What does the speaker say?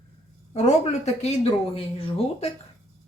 Роблю такий другий жгутик.